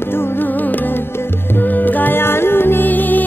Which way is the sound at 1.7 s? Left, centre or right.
Left.